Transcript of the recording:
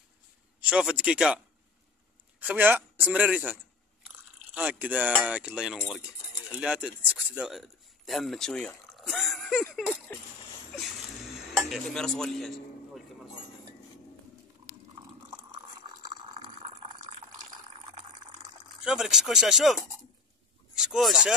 شوف الدقيقة خبيها سمريريتات هكذاك، الله ينورك. خليها تسكت تهمت شوية. الكاميرا صور لي، الكاميرا صور. شوف الكشكوشه، شوف كشكوشه.